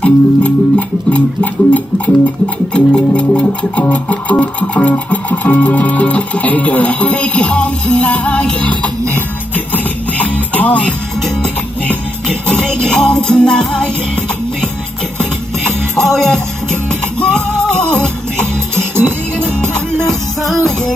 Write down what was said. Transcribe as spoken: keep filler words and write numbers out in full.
Hey girl. Take you home tonight. Oh. Take you home tonight. Oh yeah. Oh. 네가 나타나서.